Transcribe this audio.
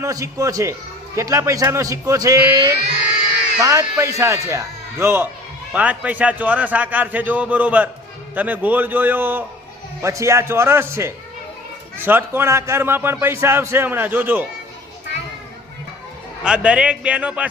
સિક્કો છે. કેટલા પૈસાનો સિક્કો છે? 5 પૈસા છે. આ જોવો, 5 પૈસા, ચોરસ આકાર છે. જોવો બરોબર, તમે ગોળ જોયો, પછી આ ચોરસ છે. ષટકોણ આકારમાં પણ પૈસા આવશે હમણાં, જોજો. આ દરેક બહેનો પાસે.